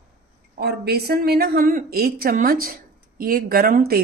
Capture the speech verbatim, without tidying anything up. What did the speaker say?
और बेसन में ना हम एक चम्मच ये गरम तेल।